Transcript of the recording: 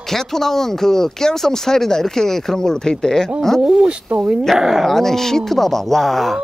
게토 나오는 그 깨알섬 스타일이다 이렇게 그런 걸로 돼 있대. 어? 너무 멋있다. 웬일이야. 야, 안에 시트 봐봐. 와.